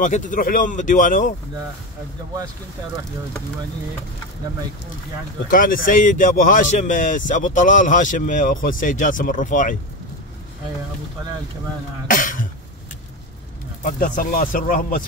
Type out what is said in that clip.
ما كنت تروح لهم ديوانه؟ لا، الدواس كنت أروح له الديوانيه لما يكون في عنده. وكان السيد أبو هاشم، أبو طلال هاشم، اخو السيد جاسم الرفاعي. اي أبو طلال كمان اعرف. قدس الله سرهم.